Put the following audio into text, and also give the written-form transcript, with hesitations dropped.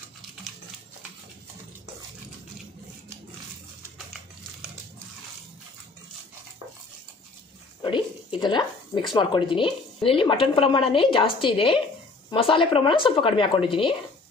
ನೋಡಿ, ಈ ಥರ ಮಿಕ್ಸ್ ಮಾಡ್ಕೊಂಡಿದ್ದೀನಿ. ಇದರಲ್ಲಿ ಮಟನ್ ಪ್ರಮಾಣನೇ ಜಾಸ್ತಿ ಇದೆ, ಮಸಾಲೆ ಪ್ರಮಾಣ ಸ್ವಲ್ಪ ಕಡಿಮೆ ಹಾಕ್ಕೊಂಡಿದ್ದೀನಿ.